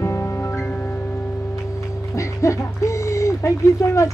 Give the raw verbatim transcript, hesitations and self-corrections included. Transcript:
Thank you so much.